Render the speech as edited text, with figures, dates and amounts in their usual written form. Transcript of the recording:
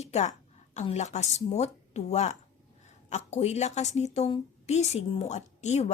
Ang lakas mo't tuwa. Ako'y lakas nitong bisig mo at diwa.